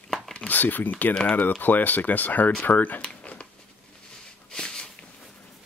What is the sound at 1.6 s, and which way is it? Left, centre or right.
Speech, left.